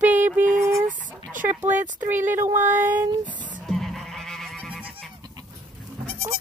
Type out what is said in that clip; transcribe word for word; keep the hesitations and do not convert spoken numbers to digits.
babies. Triplets, three little ones.